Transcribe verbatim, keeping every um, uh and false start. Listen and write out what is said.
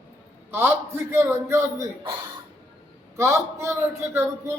ఆర్థిక రంగాన్ని కార్పొరేట్లకు అనుకూలంగా.